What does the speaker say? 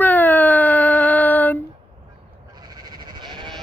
Man.